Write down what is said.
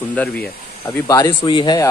सुंदर भी है। अभी बारिश हुई है।